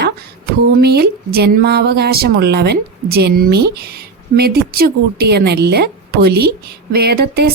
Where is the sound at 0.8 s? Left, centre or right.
Right.